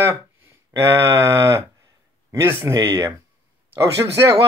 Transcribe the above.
мясные. В общем, всех вам.